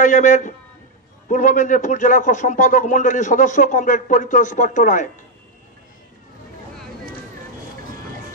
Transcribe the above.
এর পূর্ব মেদিনীপুর জেলা সম্পাদক মণ্ডলীর সদস্য কমরেড পরিতোষ পট্টনায়ক।